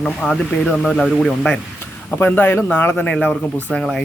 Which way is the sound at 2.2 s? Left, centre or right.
Left.